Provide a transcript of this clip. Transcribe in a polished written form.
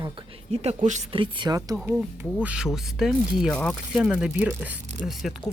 Так, і також з 30 по 6 діє акція на набір святкових.